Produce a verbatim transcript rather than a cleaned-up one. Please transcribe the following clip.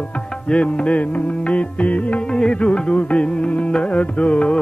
ఎన్నెన్ని తీరులు విన్నదో.